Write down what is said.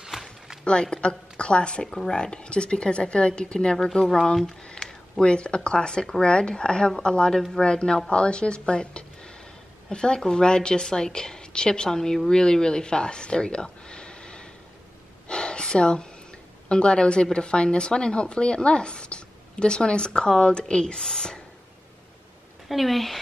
like a classic red, just because I feel like you can never go wrong with a classic red. I have a lot of red nail polishes, but I feel like red just like chips on me really, really fast. There we go. So I'm glad I was able to find this one, and hopefully it lasts. This one is called Ace. Anyway,